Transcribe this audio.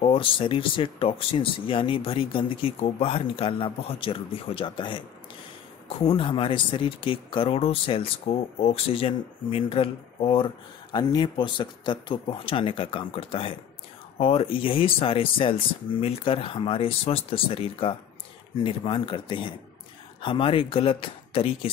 और शरीर से टॉक्सिन्स यानी भरी गंदगी को बाहर निकालना बहुत ज़रूरी हो जाता है। खून हमारे शरीर के करोड़ों सेल्स को ऑक्सीजन, मिनरल और अन्य पोषक तत्व पहुंचाने का काम करता है और यही सारे सेल्स मिलकर हमारे स्वस्थ शरीर का निर्माण करते हैं। हमारे गलत तरीके।